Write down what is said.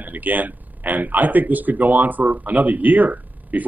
and again. And I think this could go on for another year.